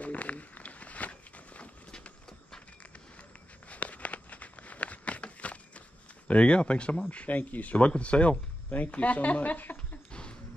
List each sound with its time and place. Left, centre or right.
0.0 s walk: left
3.6 s a sound: left
6.2 s speech: left